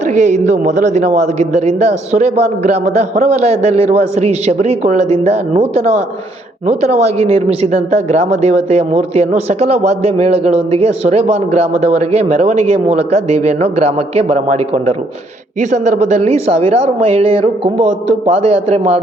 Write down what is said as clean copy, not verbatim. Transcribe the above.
ಜಾತ್ರೆಗೆ ಇಂದು ಮೊದಲ ದಿನವಾಗಿದ್ದರಿಂದ ಸುರೇಬಾನ್ ಗ್ರಾಮದ ಹೊರವಲಯದಲ್ಲಿರುವ ಶ್ರೀ ಶಬರಿಕೊಳ್ಳದಿಂದ ನೂತನವಾಗಿ ನಿರ್ಮಿಸಿದಂಥ ಗ್ರಾಮ ದೇವತೆಯ ಮೂರ್ತಿಯನ್ನು ಸಕಲ ವಾದ್ಯ ಮೇಳಗಳೊಂದಿಗೆ ಸುರೇಬಾನ್ ಗ್ರಾಮದವರೆಗೆ ಮೆರವಣಿಗೆ ಮೂಲಕ ದೇವಿಯನ್ನು ಗ್ರಾಮಕ್ಕೆ ಬರಮಾಡಿಕೊಂಡರು. ಈ ಸಂದರ್ಭದಲ್ಲಿ ಸಾವಿರಾರು ಮಹಿಳೆಯರು ಕುಂಭ ಹೊತ್ತು ಪಾದಯಾತ್ರೆ.